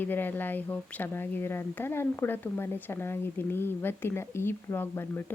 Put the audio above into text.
ಇದರೆಲ್ಲ I hope ಚೆನ್ನಾಗಿದ್ದೀರಾ ಅಂತ. ನಾನು ಕೂಡ ತುಂಬಾ ಚೆನ್ನಾಗಿದ್ದೀನಿ. ಇವತ್ತಿನ ಈ ವ್ಲಾಗ್ ಬಂದ್ಬಿಟ್ಟು.